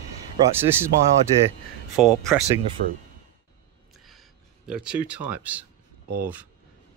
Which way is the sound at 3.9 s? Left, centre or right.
Centre.